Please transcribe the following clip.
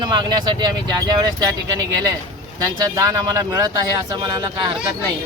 मागण्यासाठी आम्ही ज्या ज्या वेळेस त्या ठिकाणी गेले, त्यांचं दान आम्हाला मिळत आहे असं म्हणायला काय हरकत नाही.